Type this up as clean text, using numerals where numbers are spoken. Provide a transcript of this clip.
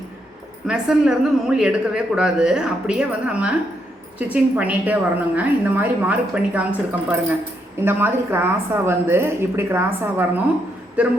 மெஷின்லேருந்து நூல் எடுக்கவே கூடாது. அப்படியே வந்து நம்ம ஸ்டிச்சிங் பண்ணிகிட்டே வரணுங்க. இந்த மாதிரி மார்க் பண்ணி காமிச்சிருக்கோம் பாருங்கள். இந்த மாதிரி கிராஸாக வந்து இப்படி கிராஸாக வரணும். திரும்ப.